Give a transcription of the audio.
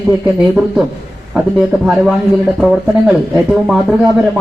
ൊക്കെ നേതൃത്വം, അതിന്റെയൊക്കെ ഭാരവാഹികളുടെ പ്രവർത്തനങ്ങൾ ഏറ്റവും മാതൃകാപരമാണ്.